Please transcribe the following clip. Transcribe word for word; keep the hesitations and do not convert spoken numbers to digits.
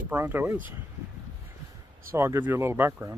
Esperanto is. So I'll give you a little background.